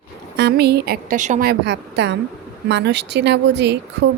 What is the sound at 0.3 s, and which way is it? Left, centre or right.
Speech, right.